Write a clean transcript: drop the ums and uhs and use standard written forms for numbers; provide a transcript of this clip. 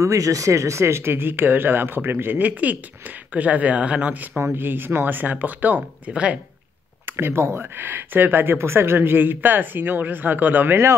Oui, je sais, je t'ai dit que j'avais un problème génétique, que j'avais un ralentissement de vieillissement assez important, c'est vrai. Mais bon, ça ne veut pas dire pour ça que je ne vieillis pas, sinon je serai encore dans mes.